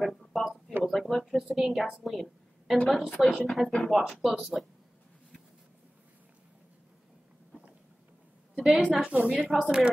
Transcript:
From fossil fuels like electricity and gasoline, and legislation has been watched closely. Today is National Read Across America.